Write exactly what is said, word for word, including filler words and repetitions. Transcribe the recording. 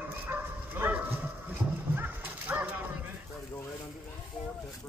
Try to go right under that fork, that.